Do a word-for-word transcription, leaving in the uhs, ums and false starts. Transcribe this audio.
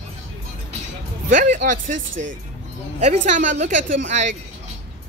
Very artistic. Every time I look at them, I.